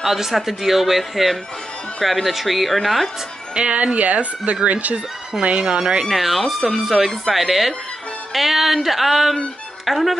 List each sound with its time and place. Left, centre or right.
0.0 s speech: centre
3.5 s a woman's voice: right
6.0 s speech: centre